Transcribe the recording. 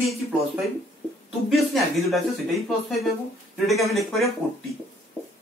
ହେଇଛି +5, ତ ଅବଭିୟସଲି ଆଗେ ଯୋଉଟା ଆସିବ ସେଇଟା ହିଁ +5 ହେବ, ଯୋଉଟା କି ଆମେ ଲେଖିପାରିବା 40।